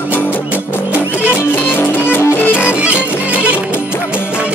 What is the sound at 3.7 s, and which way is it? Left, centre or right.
Music, left.